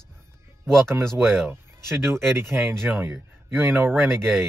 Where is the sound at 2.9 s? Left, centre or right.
Right.